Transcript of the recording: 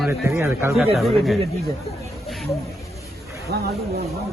உங்களுக்கு தெரியாது கல்கத்தா, விடுங்க.